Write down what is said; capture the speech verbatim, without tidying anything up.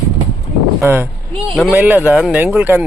ಹಾ, ನಮ್ಮ ಎಲ್ಲದ ಅಂದ ಎಂಕುಲ್.